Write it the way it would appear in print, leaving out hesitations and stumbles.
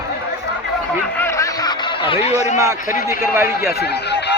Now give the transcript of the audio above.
રવિવારીમાં ખરીદી કરવા આવી ગયા છીએ.